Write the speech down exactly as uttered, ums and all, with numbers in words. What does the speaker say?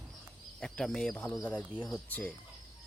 একটা মেয়ে ভালো জায়গায় বিয়ে হচ্ছে।